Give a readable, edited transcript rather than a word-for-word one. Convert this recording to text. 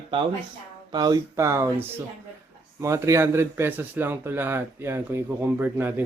Pounds? 5 pounds. So, mga 300 pesos lang to lahat. Yan, kung i-convert natin.